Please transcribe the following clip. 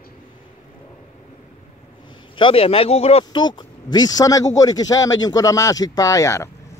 Csabi, megugrottuk, vissza megugorjuk, és elmegyünk oda a másik pályára.